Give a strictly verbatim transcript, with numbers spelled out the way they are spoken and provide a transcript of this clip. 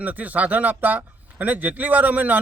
નથી સાધન આપતા. અને જેટલી વાર અમે નાનું